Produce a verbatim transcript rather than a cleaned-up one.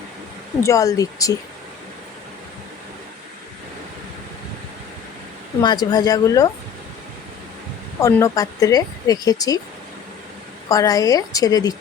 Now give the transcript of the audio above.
জল দিচ্ছি। মাছ ভাজাগুলো অন্য পাত্রে রেখেছি, কড়াইয়ে ছেড়ে দিচ্ছি।